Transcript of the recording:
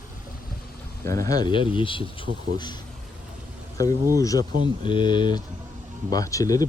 Yani her yer yeşil, çok hoş. Tabii bu Japon bahçeleri.